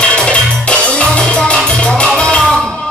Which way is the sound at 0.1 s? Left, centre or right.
Left.